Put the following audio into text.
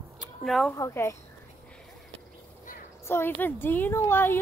No? Okay. So Ethan, do you know why